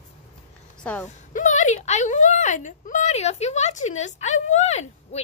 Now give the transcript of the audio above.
So. Mario, I won! Mario, if you're watching this, I won! Wait.